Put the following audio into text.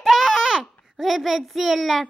Répète-t-il.